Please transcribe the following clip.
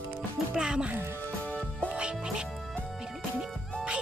มีปลามาหา โอ้ย ไปแม่ ไปเดี๋ยวนี้ ไปเดี๋ยวนี้ ไป